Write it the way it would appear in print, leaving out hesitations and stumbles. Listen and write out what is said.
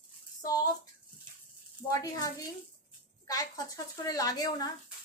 Soft, body hugging, গায়ে খচখচ করে লাগেও না।